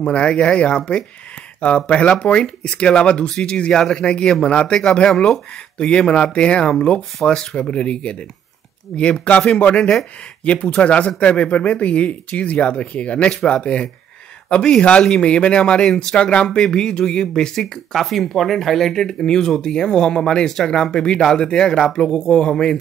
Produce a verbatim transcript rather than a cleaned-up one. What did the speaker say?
मनाया गया है यहाँ पे। आ, पहला पॉइंट। इसके अलावा दूसरी चीज़ याद रखना है कि ये मनाते कब है हम लोग, तो ये मनाते हैं हम लोग फर्स्ट फरवरी के दिन। ये काफ़ी इंपॉर्टेंट है, ये पूछा जा सकता है पेपर में, तो ये चीज़ याद रखिएगा। नेक्स्ट पे आते हैं। अभी हाल ही में ये मैंने हमारे इंस्टाग्राम पे भी जो ये बेसिक काफ़ी important highlighted news होती है वो हम हमारे इंस्टाग्राम पे भी डाल देते हैं। अगर आप लोगों को हमें।